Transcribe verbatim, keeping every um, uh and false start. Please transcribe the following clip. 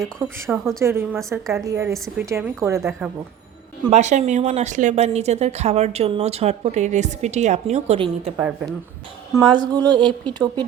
খুব সহজে রুই মাছের কালিয়া রেসিপিটি আমি করে দেখাবো। বাসায় মেহমান আসলে বা নিজেদের খাওয়ার জন্য ঝটপট এই রেসিপিটি আপনিও করে নিতে পারবেন। মাছগুলো এপিট ওপিট।